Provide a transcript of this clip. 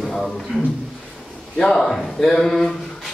Abend. Ja,